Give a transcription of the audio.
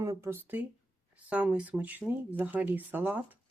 Самий простий, самий смачний взагалі салат.